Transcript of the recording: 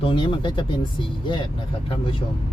ตรงนี้มันก็จะเป็นสี่แยกนะครับท่านผู้ชม